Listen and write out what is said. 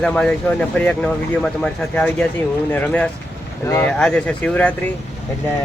મજામાં છો અને ફરી એક નવા વિડીયોમાં તમારી સાથે આવી ગયા છીએ હું ને રમેશ. અને આજે છે શિવરાત્રી, એટલે.